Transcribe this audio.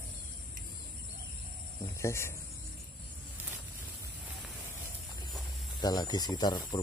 Ini guys, kita lagi sekitar.